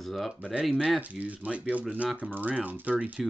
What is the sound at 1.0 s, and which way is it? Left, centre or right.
Speech, right.